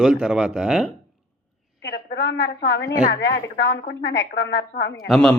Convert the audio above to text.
రోజుల తర్వాత తిరుపతిలో ఉన్నారు స్వామి. నేను అదే అడుగుదాం అనుకుంటున్నాను, ఎక్కడ ఉన్నారు స్వామి అని. అమ్మ.